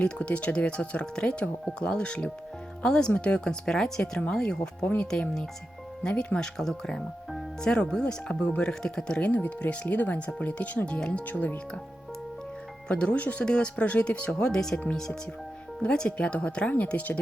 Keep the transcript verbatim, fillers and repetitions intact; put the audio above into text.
Влітку тисяча дев'ятсот сорок третього уклали шлюб, але з метою конспірації тримали його в повній таємниці, навіть мешкали окремо. Це робилось, аби уберегти Катерину від переслідувань за політичну діяльність чоловіка. Подружжю судилось прожити всього десять місяців. двадцять п'ятого травня тисяча